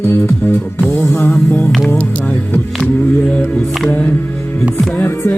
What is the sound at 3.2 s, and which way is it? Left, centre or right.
Music, centre.